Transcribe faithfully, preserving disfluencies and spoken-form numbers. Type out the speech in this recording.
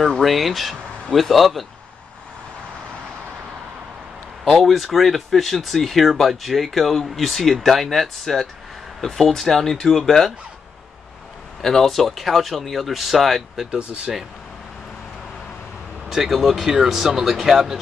Range with oven. Always great efficiency here by Jayco. You see a dinette set that folds down into a bed, and also a couch on the other side that does the same. Take a look here at some of the cabinet.